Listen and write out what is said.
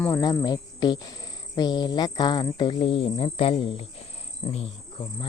మెట్టి వేల కాంతులీను తల్లి నీకు.